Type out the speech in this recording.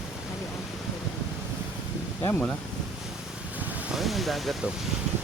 Mali ang picture. Kaya mo na. Okay, ang dagat to.